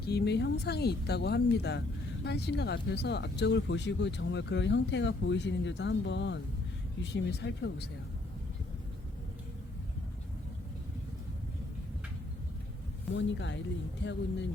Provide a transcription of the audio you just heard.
느낌의 형상이 있다고 합니다. 산신각 앞에서 앞쪽을 보시고 정말 그런 형태가 보이시는지도 한번 유심히 살펴보세요. 어머니가 아이를 잉태하고 있는